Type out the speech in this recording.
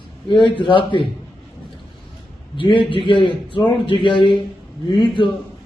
એ જ રાતે જે જગ્યાએ ત્રણ જગ્યાએ વિવિધ.